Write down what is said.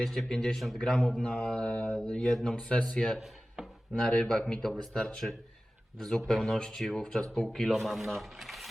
250 gramów na jedną sesję na rybach mi to wystarczy w zupełności. Wówczas pół kilo mam na